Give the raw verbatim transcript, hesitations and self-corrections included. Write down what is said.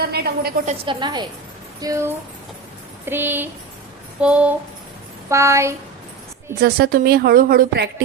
अंगूठे को टच करना है. Two, three, four, five. जसं तुम्ही हळूहळू प्रॅक्टिस.